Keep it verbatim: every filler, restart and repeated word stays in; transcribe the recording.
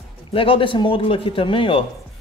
Legal desse módulo aqui também, ó.